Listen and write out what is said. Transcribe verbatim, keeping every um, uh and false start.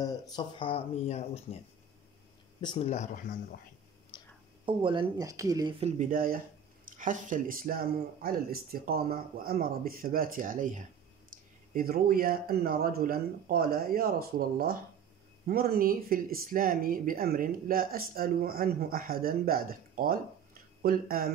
صفحة مئة واثنين. بسم الله الرحمن الرحيم. أولا يحكي لي في البداية: حث الإسلام على الاستقامة وأمر بالثبات عليها، إذ روي أن رجلا قال: يا رسول الله، مرني في الإسلام بأمر لا أسأل عنه أحدا بعدك. قال: قل آمنت.